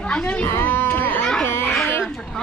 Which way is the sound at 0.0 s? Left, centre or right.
Left.